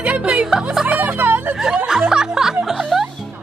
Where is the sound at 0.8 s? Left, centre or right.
Right.